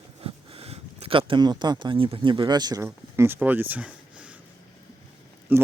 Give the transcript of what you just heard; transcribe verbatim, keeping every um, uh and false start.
Така темнота, та ніби, ніби вечір, але насправді це.